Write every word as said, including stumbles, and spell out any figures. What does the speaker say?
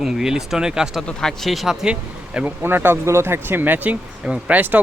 এবং রিয়েল স্টোনের কাজটা তো থাকছেই সাথে, এবং ওনা টপসগুলো থাকছে ম্যাচিং এবং প্রাইসটাও।